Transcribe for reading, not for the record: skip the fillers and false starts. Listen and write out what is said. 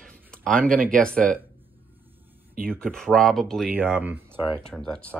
I'm going to guess that you could probably, sorry, I turned that side.